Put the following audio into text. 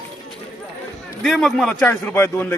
दे मग मला 40 रुपये दोन.